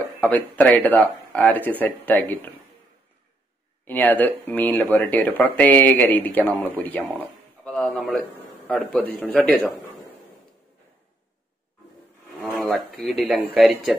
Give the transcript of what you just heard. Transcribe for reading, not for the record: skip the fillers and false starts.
അപ്പൊ ഇത്രയായിട്ട് അരച്ച് സെറ്റാക്കിയിട്ടുണ്ട്. ഇനി അത് മീനിൽ പുരട്ടി ഒരു പ്രത്യേക രീതിക്കാണ് നമ്മൾ പൊരിക്കാൻ പോണത്. അപ്പൊ അതാ നമ്മൾ അടുപ്പ് കത്തിച്ചിട്ടുണ്ട്. ചട്ടി വെച്ചോ, നമ്മളെ കീടിലം കരിച്ച.